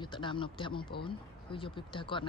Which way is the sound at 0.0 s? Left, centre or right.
Centre.